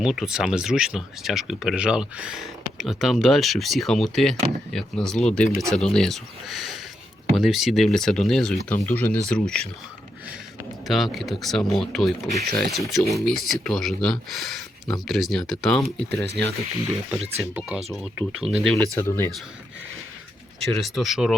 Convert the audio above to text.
Тут саме зручно, стяжкою пережали. А там далі всі хомути, як назло, дивляться донизу. Вони всі дивляться донизу, і там дуже незручно. Так, і так само той, виходить, в цьому місці теж, да? Нам треба зняти там і треба зняти тут, де я перед цим показував. Тут. Вони дивляться донизу. Через то, що